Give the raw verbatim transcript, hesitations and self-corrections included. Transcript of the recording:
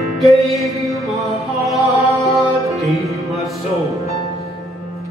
Gave you my heart, gave you my soul.